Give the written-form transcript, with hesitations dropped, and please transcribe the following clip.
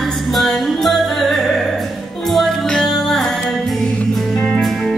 Ask my mother, what will I be?